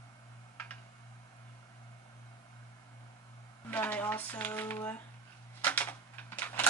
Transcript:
I also